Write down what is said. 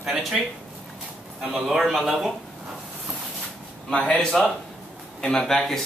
Penetrate. I'm gonna lower my level. My head is up and my back is